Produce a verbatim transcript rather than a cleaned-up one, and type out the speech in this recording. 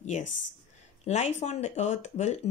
Yes. Life on the earth will.